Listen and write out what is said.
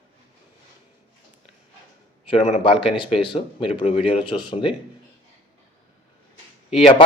చూడండి, మన balcony space మీరు ఇప్పుడు వీడియోలో చూస్తుంది. ఈ.